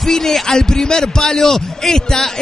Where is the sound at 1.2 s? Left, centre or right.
Centre.